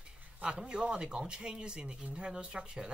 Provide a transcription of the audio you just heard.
啊，咁如果我哋講 changes in the internal structure 咧。